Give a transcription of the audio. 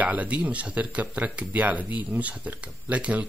على دي مش هتركب، تركب دي على دي مش هتركب. لكن.